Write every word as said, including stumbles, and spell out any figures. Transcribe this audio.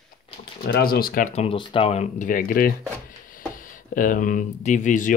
Razem z kartą dostałem dwie gry. Um, Division.